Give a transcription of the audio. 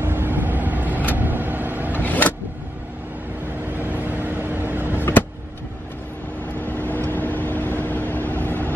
(no speech)